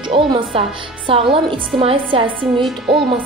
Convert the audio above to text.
Olmasa, sağlam ictimai-siyasi mühit olmasa.